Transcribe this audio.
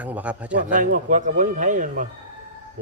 งบ่ครับพระอาจารย์ งวกซ้ายงวกขวาก็บ่มีไผแม่นบ่